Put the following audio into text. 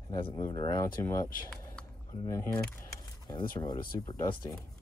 It hasn't moved around too much. Put it in here. And this remote is super dusty.